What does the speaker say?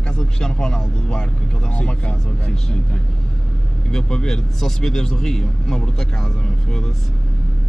Casa do Cristiano Ronaldo, do barco, que ele tem lá uma casa, o gajo. Sim, tem. E deu para ver, só se vê desde o Rio. Uma bruta casa, meu, foda-se.